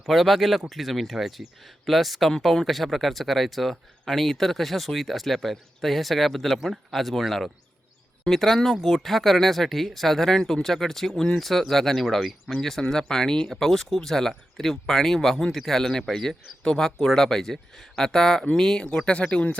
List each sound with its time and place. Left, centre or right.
0.0 s speech: centre; by 19.5 s left